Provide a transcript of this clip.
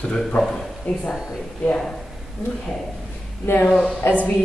To do it properly. Exactly, yeah. Okay. Now, as we